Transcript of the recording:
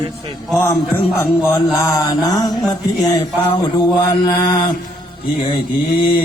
พร้อมถึงบังอ่อนลานางมาที่ให้เฝ้าดวนนะ ที่เอ้ยที่